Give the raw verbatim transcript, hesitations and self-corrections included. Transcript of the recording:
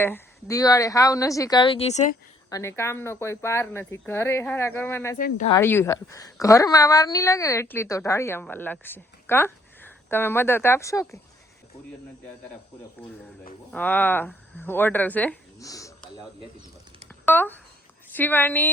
દિવાળી હાવ નજીક આવી ગઈ છે અને કામનો કોઈ પાર નથી. ઘરે હારા કરવાના છે ને ઢાળિયું હારું. ઘરમાં વાર નહીં લાગે ને એટલી તો ઢાળિયામાં વાર લાગશે. કા તમે મદદ આપશો કે? હા, ઓર્ડર છે. શિવાની.